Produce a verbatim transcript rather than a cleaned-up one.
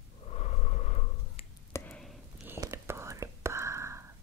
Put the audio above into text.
Il polpaccio.